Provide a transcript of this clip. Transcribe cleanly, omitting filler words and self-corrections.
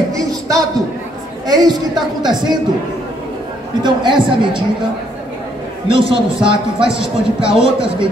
O Estado. É isso que está acontecendo. Então, essa medida, não só no saque, vai se expandir para outras medidas.